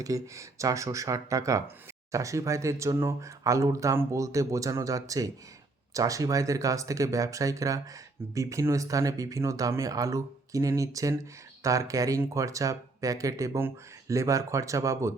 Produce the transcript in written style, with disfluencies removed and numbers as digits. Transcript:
থেকে 460 টাকা। চাষি ভাইদের জন্য আলুর দাম বলতে বোঝানো যাচ্ছে, চাষি ভাইদের কাছ থেকে ব্যবসায়িকরা বিভিন্ন স্থানে বিভিন্ন দামে আলু কিনে নিচ্ছেন, তার ক্যারিং খরচা, প্যাকেট এবং লেবার খরচা বাবদ।